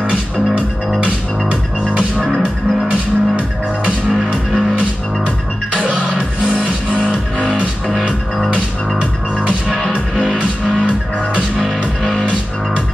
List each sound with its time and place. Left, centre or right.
1.0 s music: right
5.8 s music: right
11.5 s music: centre